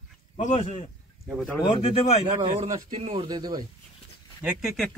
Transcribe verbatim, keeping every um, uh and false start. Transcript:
बस और दे दे भाई, और नस तीन और दे दे भाई। एक एक एक।